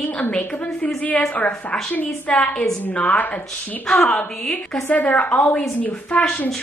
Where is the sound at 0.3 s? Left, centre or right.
Left.